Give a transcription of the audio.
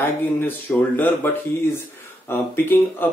In his shoulder, but he is picking up.